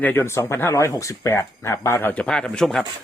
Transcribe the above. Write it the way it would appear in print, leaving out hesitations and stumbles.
ยายน 2568 นะครับบ่าวเถาจะพาท่านผู้ชมครับ